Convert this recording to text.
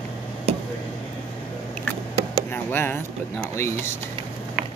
Now last but not least,